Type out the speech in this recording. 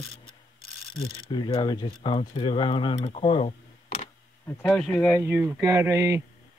The screwdriver just bounces around on the coil. It tells you that you've got a